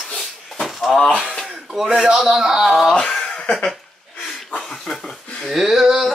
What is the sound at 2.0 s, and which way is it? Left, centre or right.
Speech, centre.